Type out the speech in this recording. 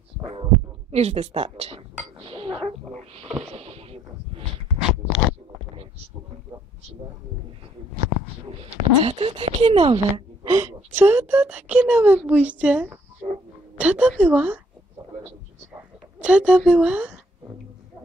Już wystarczy. Co to takie nowe? Co to takie nowe w buźce? Co to było? Co to było?